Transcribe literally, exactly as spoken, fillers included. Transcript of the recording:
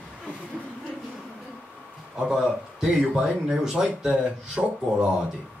Aga te juba enne ju saite šokolaadi.